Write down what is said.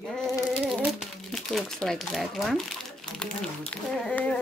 It looks like that one.